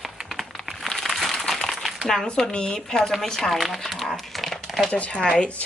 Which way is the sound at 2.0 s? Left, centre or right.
Centre.